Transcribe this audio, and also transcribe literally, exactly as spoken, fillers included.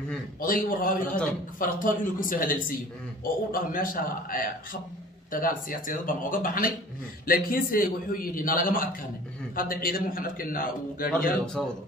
Odaygii buu rabaa inuu hadda Faratoon inuu kasoo hadalsiiyo oo uu dhaho meesha eh, hab dagaal siyaasadeed baan ooga baxnay, laakiinse wuxuu yidhi nalagama adkaanay. Hadda ciidamo waxaan arkaynaa uu gaariyaal. Soo wado.